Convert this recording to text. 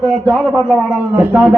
జాల పాటలు పాడాలని.